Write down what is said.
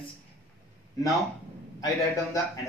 Now I write down the